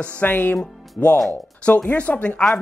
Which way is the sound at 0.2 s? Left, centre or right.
Left.